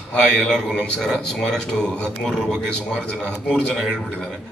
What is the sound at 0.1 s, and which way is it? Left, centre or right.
A man's voice, centre.